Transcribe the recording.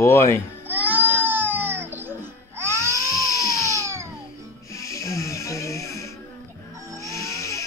Boy. Oh my goodness.